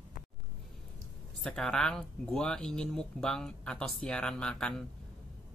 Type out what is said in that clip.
Sekarang gua ingin mukbang atau siaran makan.